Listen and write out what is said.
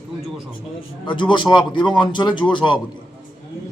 যুব সভাপতি এবং অঞ্চলের যুব সভাপতি।